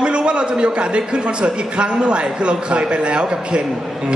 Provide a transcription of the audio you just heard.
ไม่รู้ว่าเราจะมีโอกาสได้ขึ้นคอนเสิร์ตอีกครั้งเมื่อไหร่ คือเราเคยไปแล้วกับเคน